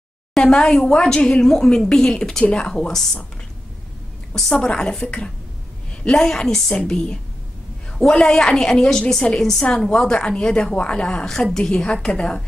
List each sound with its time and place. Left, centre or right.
0.4 s a woman's voice: centre
4.6 s a woman's voice: centre